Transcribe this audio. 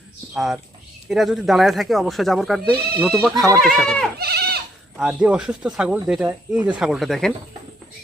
আর এরা যদি দাঁড়ায় থাকে অবশ্যই জাবর কাটবে, নতুবা খাওয়ার চেষ্টা করবে। আর যে অসুস্থ ছাগল, যেটা এই যে ছাগলটা দেখেন।